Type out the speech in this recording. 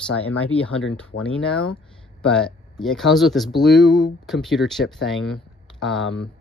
It might be 120 now, but it comes with this blue computer chip thing.